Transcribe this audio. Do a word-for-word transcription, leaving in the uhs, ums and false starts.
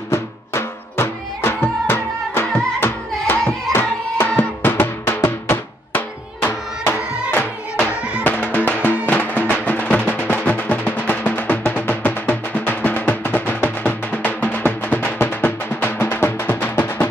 (no speech)